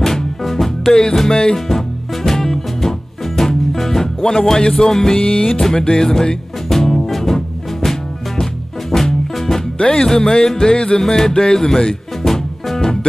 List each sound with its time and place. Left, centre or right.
0.0 s music: centre
0.9 s speech: centre
1.3 s music: left
2.2 s music: centre
4.6 s speech: centre
6.7 s music: centre
9.8 s speech: centre
10.2 s music: left
11.0 s speech: centre
12.2 s music: centre